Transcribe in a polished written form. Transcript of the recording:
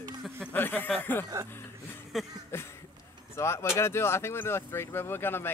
So we're gonna do, I think we're gonna do like three, but we're gonna make.